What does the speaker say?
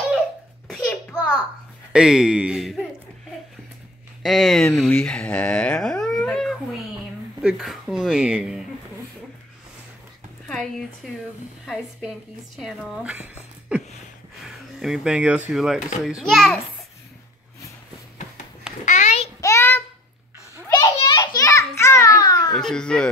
People. Hey. And we have the queen. The queen. Hi YouTube. Hi Spanky's channel. Anything else you would like to say, sweetie? Yes. I am This is